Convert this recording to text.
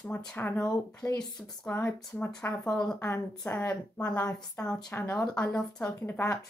To my channel, please subscribe to my travel and my lifestyle channel. I love talking about